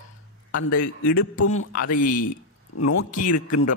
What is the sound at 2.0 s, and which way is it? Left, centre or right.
Speech, left.